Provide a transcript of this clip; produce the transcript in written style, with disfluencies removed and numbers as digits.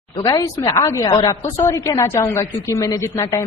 तो गाइस मैं आ गया और आपको सॉरी कहना चाहूंगा क्योंकि मैंने जितना टाइम।